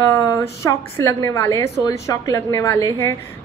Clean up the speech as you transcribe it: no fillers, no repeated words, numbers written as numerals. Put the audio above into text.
Shocks लगने वाले हैं, सोल शॉक लगने वाले हैं।